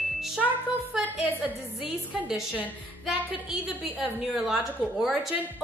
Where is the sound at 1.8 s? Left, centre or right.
Centre.